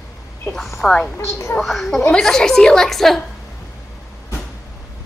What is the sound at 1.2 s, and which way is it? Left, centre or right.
Speech, left.